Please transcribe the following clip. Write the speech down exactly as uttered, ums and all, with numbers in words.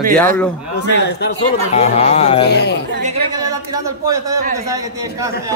El diablo. O sea, estar solo. Ajá. ¿Por qué cree que le está tirando el pollo todavía? Porque sabe que tiene casa.